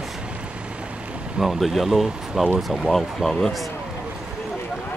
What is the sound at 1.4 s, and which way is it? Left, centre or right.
Speech, centre.